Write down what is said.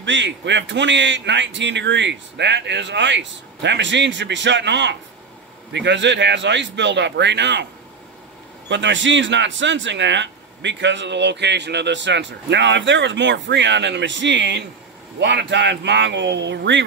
We have 28, 19 degrees. That is ice. That machine should be shutting off because it has ice buildup right now. But the machine's not sensing that because of the location of the sensor. Now, if there was more Freon in the machine, a lot of times Mongool will